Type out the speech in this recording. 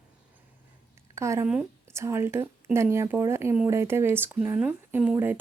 కారము, సాల్ట్, ధనియా పౌడర్ ఈ మూడైతే వేసుకున్నాను. ఈ మూడైతే.